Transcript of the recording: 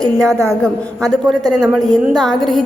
ഇല്ലാതാകും. അതുപോലെ തന്നെ നമ്മൾ എന്താഗ്രഹിച്ചാലും.